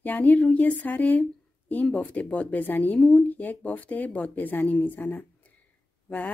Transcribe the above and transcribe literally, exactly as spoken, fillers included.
یعنی روی سر این بافت باد بزنیمون یک بافت باد بزنی می‌زنم و.